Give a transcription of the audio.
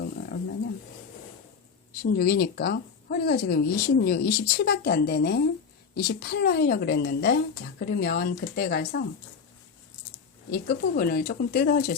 얼마냐? 16이니까 허리가 지금 26, 27밖에 안 되네. 28로 하려고 그랬는데, 자, 그러면 그때 가서 이 끝부분을 조금 뜯어주세요.